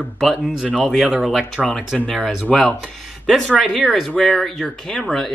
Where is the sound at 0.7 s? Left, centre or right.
Centre.